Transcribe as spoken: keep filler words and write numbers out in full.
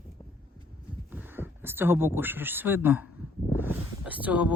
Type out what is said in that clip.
З цього боку ще щось видно, а з цього боку.